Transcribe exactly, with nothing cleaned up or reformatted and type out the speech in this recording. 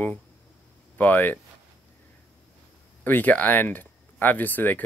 But we and obviously they could.